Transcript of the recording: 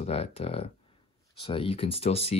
So that you can still see.